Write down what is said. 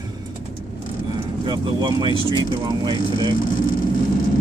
Go up the one-way street the wrong way today.